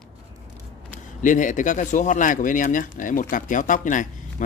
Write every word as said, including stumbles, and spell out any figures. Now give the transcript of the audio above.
Liên hệ tới các cái số hotline của bên em nhé. Đấy, một cặp kéo tóc như này.